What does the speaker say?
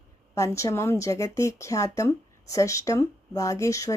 పంచమం జగతీఖ్యాతం షష్టం Vageshwari.